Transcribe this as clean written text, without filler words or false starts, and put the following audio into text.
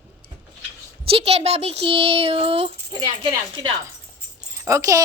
Chicken barbecue. Get down, get down, get down. โอเค.